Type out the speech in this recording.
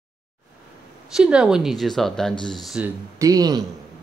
现在为你介绍单词是 dean。